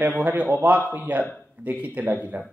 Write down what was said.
ব্যবহারে অবাক হইয়া দেখিতে লাগিলাম।